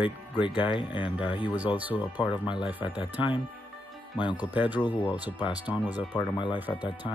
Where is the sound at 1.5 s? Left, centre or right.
Centre.